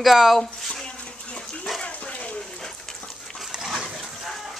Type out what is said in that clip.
Go. Sam, you can't be that way.